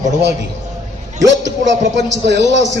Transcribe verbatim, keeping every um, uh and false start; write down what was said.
ಬಡವಾಗಿಲ್ಲ. ಇವತ್ತು ಕೂಡ ಪ್ರಪಂಚದ ಎಲ್ಲ.